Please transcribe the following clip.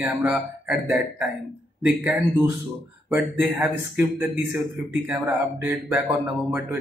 Camera at that time. They can do so, but they have skipped the D750 camera update back on November.